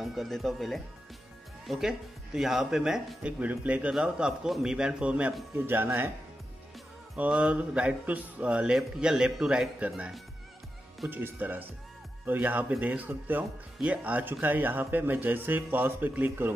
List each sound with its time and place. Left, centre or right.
0.0 s speech: centre
3.3 s speech: right
5.6 s speech: right
7.2 s speech: centre
11.1 s speech: right